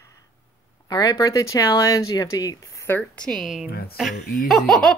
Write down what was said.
All right, birthday challenge. You have to eat 13. That's so easy.